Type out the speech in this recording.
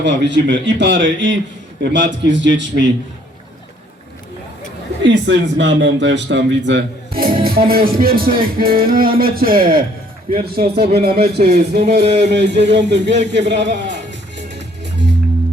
Widzimy i pary, i matki z dziećmi, i syn z mamą też tam widzę. Mamy już pierwszych na mecie. Pierwsze osoby na mecie z numerem 9. Wielkie brawa!